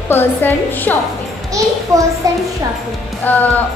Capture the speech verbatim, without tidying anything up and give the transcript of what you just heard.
Person shopping. In person shopping. Uh,